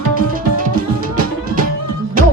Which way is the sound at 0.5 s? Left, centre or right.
Right.